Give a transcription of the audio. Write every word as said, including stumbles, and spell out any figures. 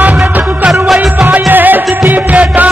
Methuku కరువైపాయే Siddipet.